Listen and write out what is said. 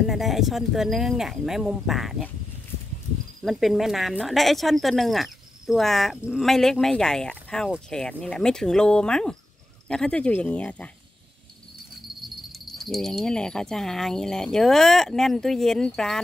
ได้ไอช่อนตัวนึงเนี่ยเห็นไหมมุมป่าเนี่ย มันเป็นแม่น้ำเนาะได้ไอช่อนตัวนึงอ่ะ ตัวไม่เล็กไม่ใหญ่อ่ะ เท่าแขนนี่แหละไม่ถึงโลมั้งเนี่ยเขาจะอยู่อย่างนี้จ้ะ อยู่อย่างนี้แหละเขาจะหาอย่างนี้แหละ เยอะแน่นตู้เย็นปลา